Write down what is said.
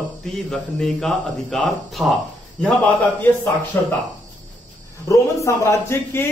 संपत्ति रखने का अधिकार था। यहां बात आती है साक्षरता। रोमन साम्राज्य के